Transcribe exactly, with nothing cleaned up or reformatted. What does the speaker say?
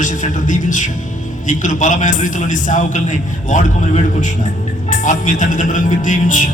Centre దీవించండి. ఇంకను బలమైన రీతిలో నీ సేవకుల్ని వాడుకోమని వేడుకుంటున్నాను. ఆత్మీయ తల్లిదండ్రులను మీరు దీవించండి.